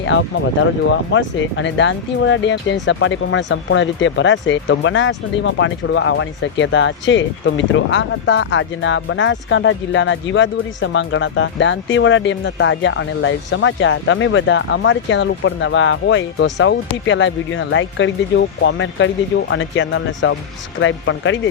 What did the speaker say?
આવકમાં વધારો જોવા મળશે અને દાંતીવાડા ડેમ તેની સપાટી પ્રમાણે સંપૂર્ણ રીતે ભરાશે તો બનાસ નદીમાં પાણી છોડવા આવવાની શક્યતા છે. તો મિત્રો, આ હતા આજના બનાસકાંઠા જિલ્લાના જીવાદોરી સમાન ગણાતા દાંતીવાડા ડેમના તાજા અને લાઈવ સમાચાર. તમે બધા અમારી ચેનલ ઉપર નવા હોય તો સૌથી પહેલા વિડીયોને લાઈક કરી દેજો, કોમેન્ટ કરી દેજો અને ચેનલને સબસ્ક્રાઈબ પણ કરી દેજો.